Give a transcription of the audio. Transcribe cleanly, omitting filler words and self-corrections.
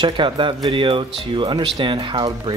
Check out that video to understand how to break